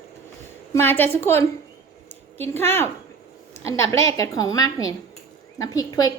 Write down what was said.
มาจ้ะทุกคน กินข้าว อันดับแรกกับของมากเนี่ย น้ำพริกถ้วย